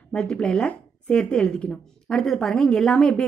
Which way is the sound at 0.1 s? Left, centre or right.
Centre.